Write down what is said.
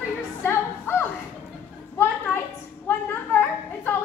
Yourself. Oh, one night, one number. It's all.